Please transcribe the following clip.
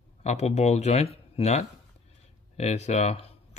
Apple ball joint nut is